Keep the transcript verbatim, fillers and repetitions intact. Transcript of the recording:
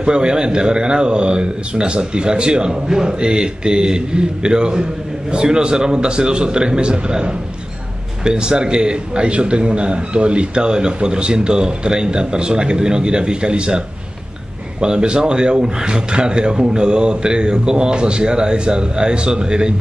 Después, obviamente, haber ganado es una satisfacción, este, pero si uno se remonta hace dos o tres meses atrás, pensar que ahí yo tengo una, todo el listado de los cuatrocientas treinta personas que tuvieron que ir a fiscalizar. Cuando empezamos de a uno a anotar de a uno, dos, tres, digo, ¿cómo vamos a llegar a, esa, a eso? Era